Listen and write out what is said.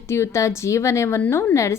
ಶಕ್ತಿಯುತ ಜೀವನವನ್ನು.